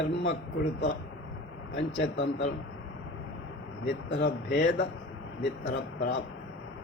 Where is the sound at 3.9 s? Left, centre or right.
Left.